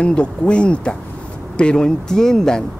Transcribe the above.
Cuenta, pero entiendan